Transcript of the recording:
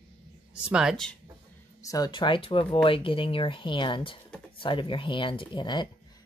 smudge. So try to avoid getting your hand, side of your hand in it.